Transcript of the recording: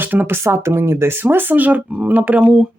Можете написати мені десь в месенджер напряму.